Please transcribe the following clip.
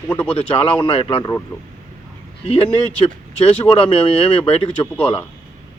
చెప్పుకుంటూ పోతే చాలా ఉన్నాయి ఇట్లాంటి రోడ్లు. ఇవన్నీ చేసి కూడా మేము ఏమి బయటకు చెప్పుకోవాలా.